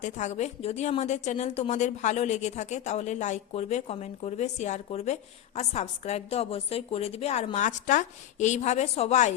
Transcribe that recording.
থাকবে। যদি আমাদের চ্যানেল তোমাদের ভালো লেগে থাকে তাহলে লাইক করবে, কমেন্ট করবে, শেয়ার করবে আর সাবস্ক্রাইব তো অবশ্যই করে দিবে। আর মাছটা এইভাবে সবাই।